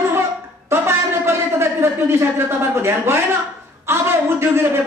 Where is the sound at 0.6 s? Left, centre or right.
Right.